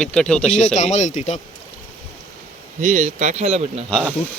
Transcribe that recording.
इतकं ठेव तशी सगळी. कामाला येईल ती टाक. हे काय खायला भेटणार? हा.